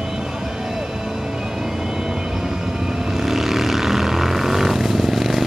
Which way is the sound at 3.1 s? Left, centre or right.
Centre.